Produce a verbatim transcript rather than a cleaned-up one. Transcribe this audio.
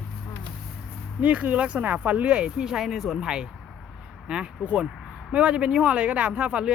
นี่คือลักษณะฟันเลื่อยที่ใช้ในสวนไผ่ นะทุกคนไม่ว่าจะเป็นยี่ห้ออะไรก็ตามถ้าฟันเลื่อย